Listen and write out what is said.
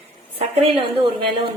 சர்க்கரையில் வந்து ஒரு வேளை வந்து